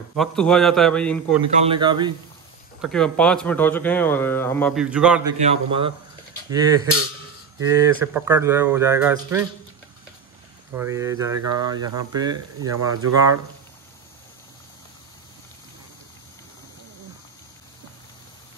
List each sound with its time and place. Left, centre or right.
0.1 s speech: centre
1.7 s speech: centre
2.8 s speech: centre
5.4 s speech: centre
10.7 s speech: centre
12.7 s speech: right